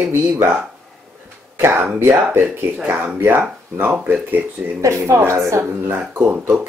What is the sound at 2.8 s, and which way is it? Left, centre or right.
Speech, right.